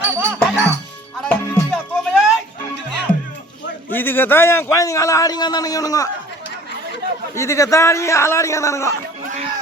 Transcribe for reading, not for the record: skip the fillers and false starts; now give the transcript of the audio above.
இதுக்கு தான் என் குழந்தைங்க ஆள ஆடிங்க தானுங்க இவனுங்க. இதுக்கு தான் ஆடிங்க ஆளாடிங்க தானுங்க.